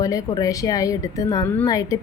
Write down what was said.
കുറേശ്ശെയായി എടുത്ത് നന്നായിട്ട്.